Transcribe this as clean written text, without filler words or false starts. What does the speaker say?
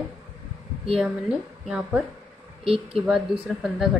ये हमने यहाँ पर एक के बाद दूसरा फंदा।